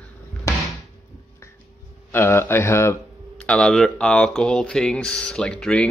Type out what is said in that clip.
I have another alcohol things like drinks.